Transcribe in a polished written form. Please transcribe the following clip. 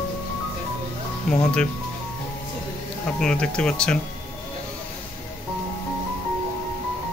মহাদেব আপনারা দেখতে পাচ্ছেন।